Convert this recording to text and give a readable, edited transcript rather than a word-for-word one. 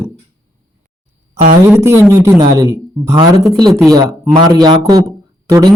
1504 ഭാരതത്തിലെത്തിയ മാർ യാക്കോബ് തുടങ്ങി.